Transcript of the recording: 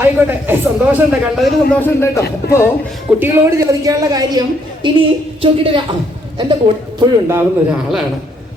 ആയിക്കോട്ടെ, സന്തോഷമുണ്ട്, കണ്ടതിന് സന്തോഷമുണ്ട് കേട്ടോ. അപ്പോ കുട്ടികളോട് ചോദിക്കാനുള്ള കാര്യം ഇനി ചോദിക്കട്ടെ. എന്റെ കൂടെ എപ്പോഴും ഉണ്ടാവുന്ന ഒരാളാണ്.